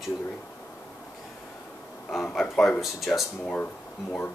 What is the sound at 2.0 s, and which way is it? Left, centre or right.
Speech, centre.